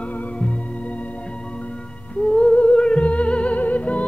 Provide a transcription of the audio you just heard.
Où le